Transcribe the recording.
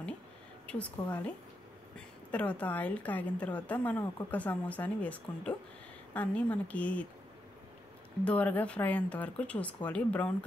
చూసుకోవాలి. తర్వాత ఆయిల్ కాగిన తర్వాత మనం ఒక్కొక్క సమోసాని వేసుకుంటూ అన్నీ మనకి దోరగా ఫ్రై అయ్యేంత వరకు చూసుకోవాలి. బ్రౌన్.